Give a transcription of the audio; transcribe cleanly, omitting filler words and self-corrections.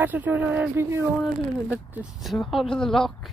But it's too hard of the lock.